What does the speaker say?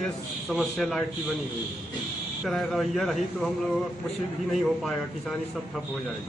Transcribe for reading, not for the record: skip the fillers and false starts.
समस्या लाइट की बनी हुई है। इस तरह रवैया रही तो हम लोग कुछ भी नहीं हो पाएगा, किसानी सब ठप हो जाएगी।